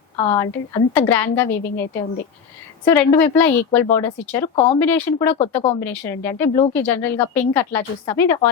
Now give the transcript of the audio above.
అంటే అంత గ్రాండ్ గా వీవింగ్ అయితే ఉంది. సో రెండు వైపులా ఈక్వల్ బార్డర్స్ ఇచ్చారు. కాంబినేషన్ కూడా కొత్త కాంబినేషన్ అండి. అంటే బ్లూ కి జనరల్ గా పింక్ అట్లా చూస్తాము, ఇది.